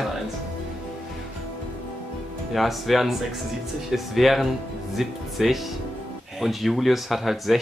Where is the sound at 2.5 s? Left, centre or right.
Centre.